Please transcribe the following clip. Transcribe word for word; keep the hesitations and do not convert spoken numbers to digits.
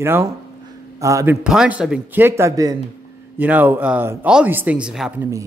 You know, uh, I've been punched. I've been kicked. I've been, you know, uh, all these things have happened to me.